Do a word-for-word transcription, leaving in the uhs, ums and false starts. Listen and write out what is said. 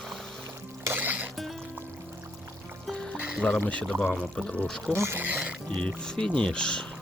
Зараз ми ще додамо петрушку і фініш.